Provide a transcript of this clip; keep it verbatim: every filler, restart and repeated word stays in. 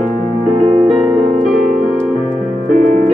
(no speech)